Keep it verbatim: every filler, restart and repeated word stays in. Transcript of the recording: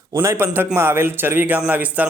ઉનાઈ પંથકમાં આવેલ ચરવી ગામના વિસ્તાર.